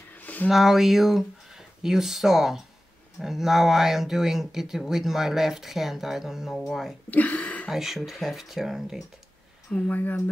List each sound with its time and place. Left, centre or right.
0.1 s a sound: left
0.5 s speech: centre
7.1 s throat clearing: left
7.7 s speech: centre
9.7 s speech: left